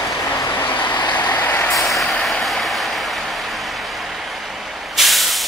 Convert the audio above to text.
(no speech)